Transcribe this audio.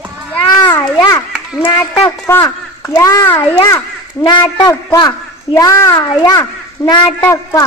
या या नाटक पा, या या नाटक पा, या या नाटक पा.